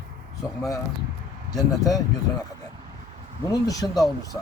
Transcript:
Sokmaya, cennete götürene kadar. Bunun dışında olursa.